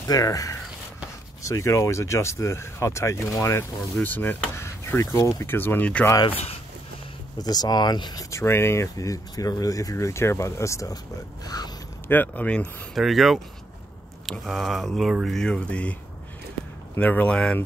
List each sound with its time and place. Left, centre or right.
0.0 s speech: left
3.9 s speech: left
5.6 s speech: left
7.3 s speech: left
8.3 s speech: left
11.4 s a sound: left
12.1 s speech: left
12.9 s speech: centre
14.4 s speech: centre
17.0 s speech: centre